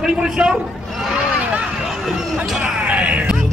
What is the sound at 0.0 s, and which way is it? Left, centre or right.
Speech, centre.